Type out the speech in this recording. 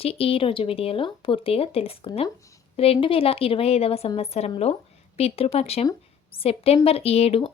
ఈరోజు వీడియోలో పూర్తిగా తెలుసుకుందాం. 2025వ సంవత్సరంలో పితృపక్షం సెప్టెంబర్ 7.